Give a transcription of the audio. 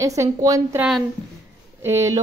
Se encuentran los